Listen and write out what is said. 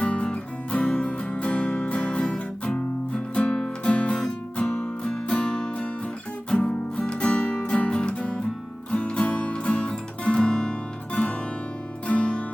(no speech)